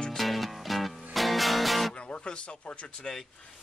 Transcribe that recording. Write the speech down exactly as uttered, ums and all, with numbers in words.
We're gonna work with a self-portrait today.